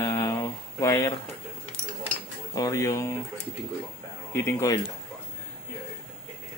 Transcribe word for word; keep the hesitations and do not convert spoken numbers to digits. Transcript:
Uh, wire or yung Heating coil. Heating coil.